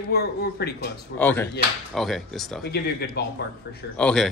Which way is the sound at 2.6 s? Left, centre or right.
Left.